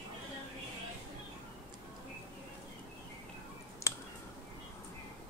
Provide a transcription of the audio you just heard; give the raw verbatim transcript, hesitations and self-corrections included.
(no speech)